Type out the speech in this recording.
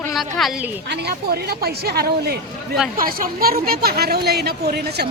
पूर्ण खाल्ली. आणि या पोरीनं पैसे हरवले, 100 रुपये पण हरवले हिनं पोरीनं.